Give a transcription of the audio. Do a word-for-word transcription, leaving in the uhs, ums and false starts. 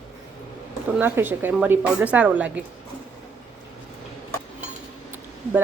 તો નાખી શકાય, મરી પાવડર સારો લાગે.